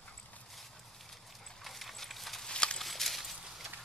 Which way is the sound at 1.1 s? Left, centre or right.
Centre.